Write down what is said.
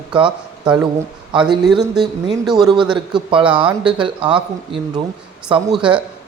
தழுவும். அதிலிருந்து மீண்டு வருவதற்கு பல ஆண்டுகள் ஆகும் என்றும் சமூக.